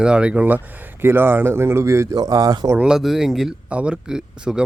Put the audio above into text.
താഴേക്കുള്ള കിലോ ആണ് നിങ്ങൾ ഉപയോഗിച്ച് ഉള്ളത് എങ്കിൽ അവർക്ക് സുഖം.